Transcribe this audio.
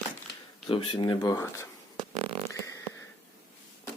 Зовсім небагато.